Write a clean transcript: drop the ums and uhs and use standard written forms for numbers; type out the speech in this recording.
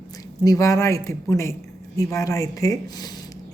निवारा इथे, पुणे निवारा इथे.